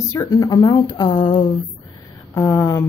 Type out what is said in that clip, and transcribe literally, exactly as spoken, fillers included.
Certain amount of um,